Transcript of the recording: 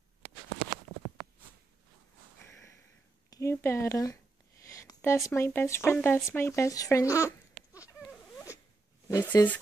You better. That's my best friend. That's my best friend. This is